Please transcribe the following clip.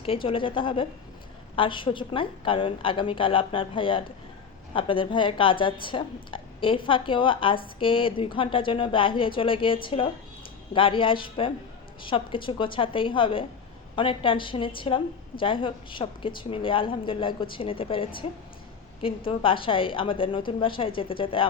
চলে যেতে হবে, আর সুযোগ নাই, কারণ আগামীকাল আপনাদের ভাইয়ের কাজ আছে। এই ফাঁকেও আজকে 2 ঘন্টার জন্য বাহিরে চলে গিয়েছিল, গাড়ি আসবে, সব কিছু গোছাতেই হবে। অনেক টেনশনে ছিলাম, যাই হোক সব কিছু মিলিয়ে আলহামদুলিল্লাহ গুছিয়ে নিতে পেরেছি। কিন্তু বাসায়, আমাদের নতুন বাসায় যেতে যেতে।